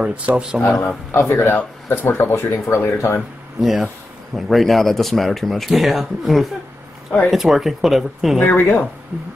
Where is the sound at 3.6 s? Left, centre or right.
Centre.